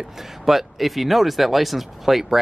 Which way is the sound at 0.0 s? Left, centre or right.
Centre.